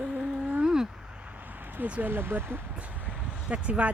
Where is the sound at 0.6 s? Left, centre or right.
Centre.